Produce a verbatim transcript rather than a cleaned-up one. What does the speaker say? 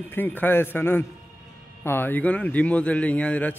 캠핑카에서는 아, 이거는 리모델링이 아니라.